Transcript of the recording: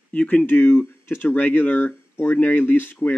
You can do just a regular ordinary least square.